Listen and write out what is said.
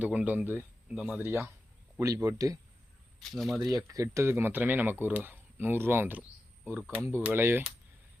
கொண்டு வந்து இந்த மாதிரியாக கூலி போட்டு இந்த மாதிரியாக கெட்டதுக்கு மாத்திரமே நமக்கு ஒரு 100 ரூபா வந்துடும். ஒரு கம்பு விலையே.